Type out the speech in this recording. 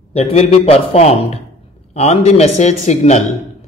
that will be performed on the message signal.